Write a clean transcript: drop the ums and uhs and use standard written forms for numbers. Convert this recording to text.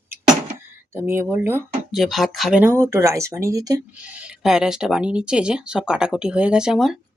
তা মেয়ে বললো যে ভাত খাবে না, ও একটু রাইস বানিয়ে দিতে। ফ্রায়েড রাইসটা বানিয়ে নিচ্ছি। এই যে সব কাটাকুটি হয়ে গেছে আমার।